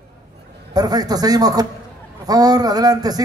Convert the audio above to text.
Perfecto, seguimos con, por favor, adelante. Sí.